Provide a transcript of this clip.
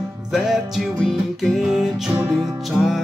That you wink into the time.